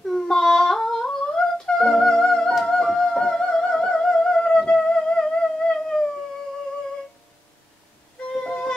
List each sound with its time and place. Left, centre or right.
0.0 s humming: centre
2.6 s music: centre
4.8 s music: centre
8.3 s music: centre